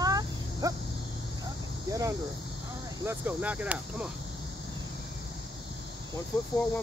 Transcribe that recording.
Up. Get under it. All right. Let's go. Knock it out. Come on. One foot forward, one